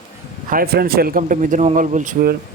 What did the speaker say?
Hi friends, welcome to Midhun Ongole bulls.